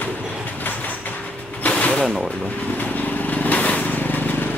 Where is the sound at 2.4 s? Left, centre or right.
Left.